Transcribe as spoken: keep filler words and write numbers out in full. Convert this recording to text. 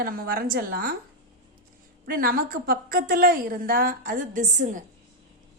நம்ம வரைஞ்சிடலாம். இப்படி நமக்கு பக்கத்தில் இருந்தால் அது திஸ்ஸுங்க.